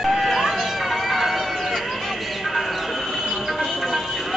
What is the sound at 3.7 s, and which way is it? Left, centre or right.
Music, centre.